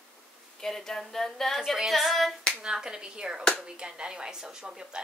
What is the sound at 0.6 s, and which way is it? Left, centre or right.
A woman's voice, centre.